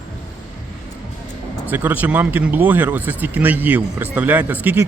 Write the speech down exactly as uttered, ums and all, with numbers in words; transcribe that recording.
Це, коротше, мамкін блогер, оце стільки наїв. Представляєте, скільки